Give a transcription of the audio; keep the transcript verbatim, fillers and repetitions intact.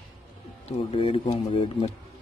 तो रेड को हम रेड में।